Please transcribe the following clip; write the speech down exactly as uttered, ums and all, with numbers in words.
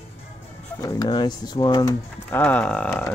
It's very nice, this one. Ah,